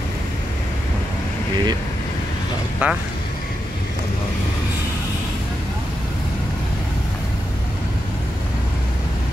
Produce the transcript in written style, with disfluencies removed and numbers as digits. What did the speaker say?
Di ta.